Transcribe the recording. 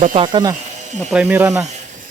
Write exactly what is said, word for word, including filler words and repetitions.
Bataka na, na primera na.